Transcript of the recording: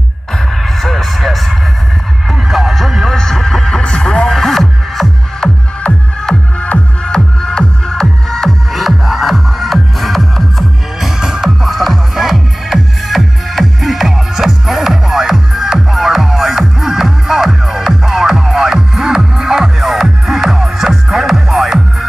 This is Pika Juniors School. Pika Zesco Mobile. Powered by TB Audio. Powered by TB Audio. Pika Zesco Mobile.